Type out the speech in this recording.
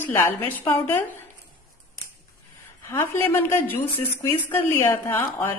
लाल मिर्च powder, half lemon का juice squeeze कर लिया था और